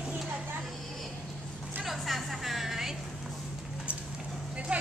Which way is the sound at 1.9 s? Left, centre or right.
Centre.